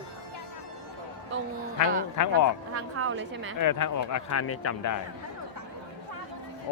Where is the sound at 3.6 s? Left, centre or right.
Left.